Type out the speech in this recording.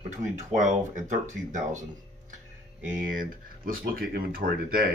Between 12 and 13,000. And let's look at inventory today.